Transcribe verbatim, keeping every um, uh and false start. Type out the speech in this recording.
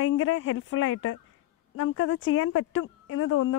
ഭയങ്കര ഹെൽപ്ഫുള്ളായിട്ട് നമുക്കത് ചെയ്യാൻ പറ്റും എന്ന് തോന്നുന്ന.